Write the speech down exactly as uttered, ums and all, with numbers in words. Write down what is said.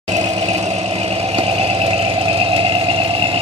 (no speech)